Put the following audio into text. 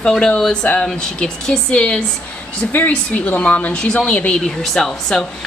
Photos, she gives kisses. She's a very sweet little mama, and she's only a baby herself. So